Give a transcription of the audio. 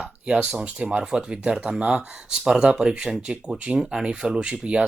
या संस्थेमार्फत विद्यार्थ्यांना स्पर्धा परीक्षांचे कोचिंग आणि फेलोशिप या.